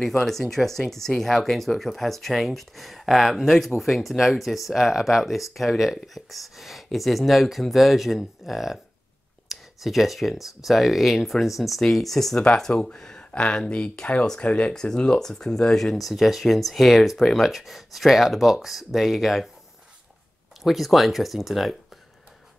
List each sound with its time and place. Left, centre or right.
0.0 s speech: centre
20.6 s speech: centre